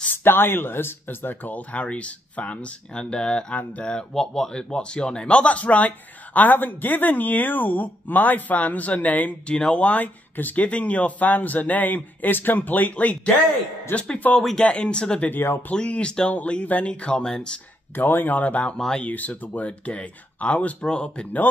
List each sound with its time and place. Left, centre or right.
0.1 s speech: left
4.1 s speech: centre; by 9.3 s left
9.5 s speech: left
17.9 s speech: left
18.8 s speech: centre
19.0 s speech: left